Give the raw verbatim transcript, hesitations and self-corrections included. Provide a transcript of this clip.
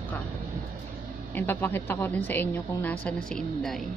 And papakita ko rin sa inyo kung nasa na si Inday.